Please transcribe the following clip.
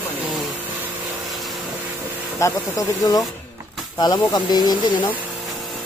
Takot sa tubig, no? Kala mo kambingin din, ano?